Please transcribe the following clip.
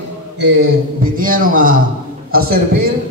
Que vinieron a servir.